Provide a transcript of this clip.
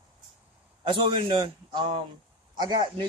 That's what we've been doing. I got new.